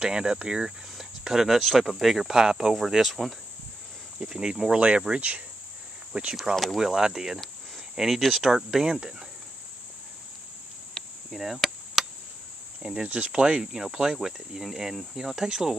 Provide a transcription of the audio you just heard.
Stand up here, put another, slip a bigger pipe over this one if you need more leverage, which you probably will. I did. And you just start bending, you know, and then just play, you know, play with it. And you know, it takes a little